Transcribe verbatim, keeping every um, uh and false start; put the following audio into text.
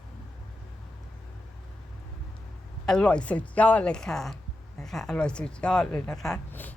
อร่อยสุดยอดเลยค่ะนะคะ อร่อยสุดยอดเลยนะคะ